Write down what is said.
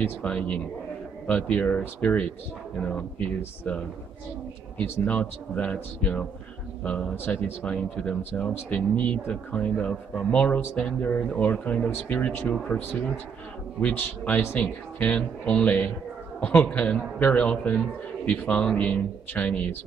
Satisfying, but their spirit is not that satisfying to themselves. They need a kind of a moral standard or kind of spiritual pursuit, which I think can only or can very often be found in Chinese.